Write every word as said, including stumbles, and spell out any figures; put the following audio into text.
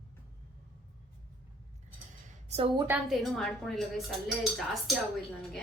So ಊಟ ಅಂತ ಏನೂ ಮಾಡ್ಕೊಂಡಿಲ್ಲ ಗೈಸ್, ಅಲ್ಲೇ ಜಾಸ್ತಿ ಆಗೋಯ್ತು ನನಗೆ.